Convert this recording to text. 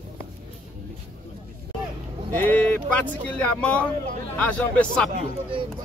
E patikilyèman ajan BSAP yo.